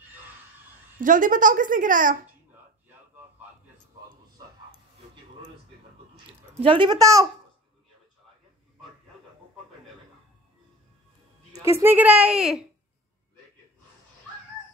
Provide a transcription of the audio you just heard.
जल्दी बताओ किसने गिराया, जल्दी बताओ किसने गिराया ये?